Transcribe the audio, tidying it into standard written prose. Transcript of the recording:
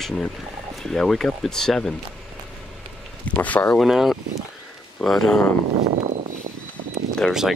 Yeah, I wake up at 7. My fire went out, but there was like